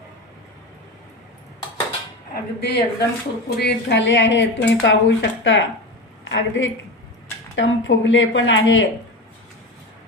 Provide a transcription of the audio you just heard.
अगदी एकदम कुरकुरीत झाले आहे, तुम्ही पाहू शकता. अगदी टम फुगले पण आहेत.